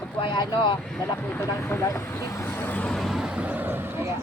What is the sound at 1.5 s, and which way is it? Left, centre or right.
Speech, left.